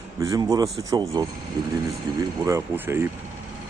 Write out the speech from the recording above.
Bizim burası çok zor bildiğiniz gibi. Buraya kuş eğip.